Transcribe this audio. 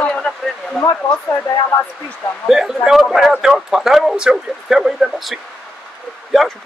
I moj posao je da ja vas pitam. Ne, ne odvajate otpad, ajmo se uvjeriti, evo idemo svi. Ja ću.